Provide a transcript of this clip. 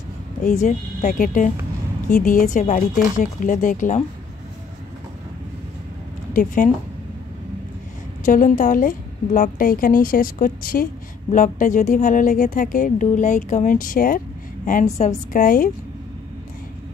এই যে প্যাকেটে কি দিয়েছে বাড়িতে এসে খুলে দেখলাম, টিফিন। চলুন তাহলে ব্লগটা এখানেই শেষ করছি। ব্লগটা যদি ভালো লেগে থাকে do like, comment, share and subscribe.